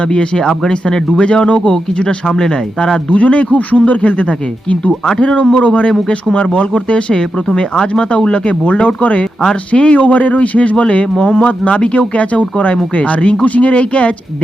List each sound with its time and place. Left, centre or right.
0.1 s speech: centre
3.1 s speech: left
5.9 s speech: centre
6.3 s speech: left
11.4 s speech: left